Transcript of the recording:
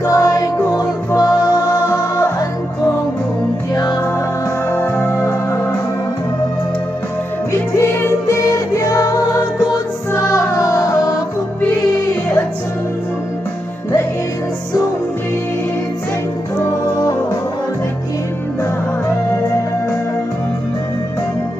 Kai golva an kong hung dia. Mithengte dia gotsa khopi a chun, na insung mi cheng toh na kim na.